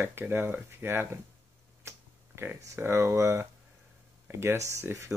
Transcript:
Check it out if you haven't. Okay, so I guess if you